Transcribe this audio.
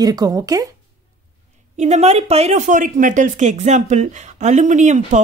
இருக்கும். ஓகே, இந்த மாதிரி பைரோஃபோரிக் மெட்டல்ஸ்க்கு எக்ஸாம்பிள் அலுமினியம்.